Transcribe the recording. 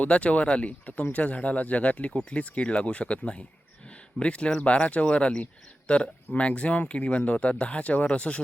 14च्या वर आली तर तुमच्या झाडाला जगातली कुठलीच कीड लागू शकत नाही. ब्रिक्स लेवल 12च्या वर आली तर मॅक्झिमम किडी बंद होतात. 10च्या वर रसशोषक.